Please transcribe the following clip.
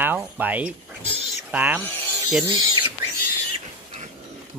6, 7, 8, 9.